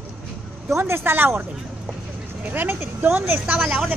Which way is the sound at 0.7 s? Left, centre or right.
Right.